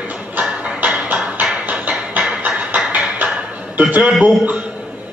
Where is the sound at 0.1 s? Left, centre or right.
Right.